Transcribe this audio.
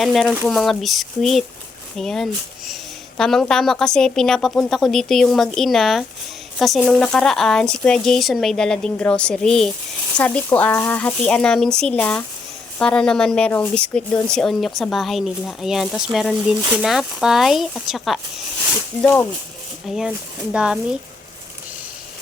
Ayan, meron po mga biskwit. Ayan. Tamang-tama kasi pinapapunta ko dito yung mag-ina. Kasi nung nakaraan, si Kuya Jason may dala ding grocery. Sabi ko, hahatian namin sila para naman merong biskwit doon si Onyok sa bahay nila. Ayan. Tapos meron din tinapay at saka itlog. Ayan, ang dami.